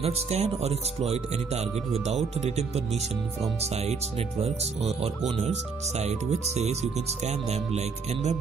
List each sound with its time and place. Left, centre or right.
0.0 s speech: right
4.4 s speech: right